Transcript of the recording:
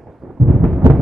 (no speech)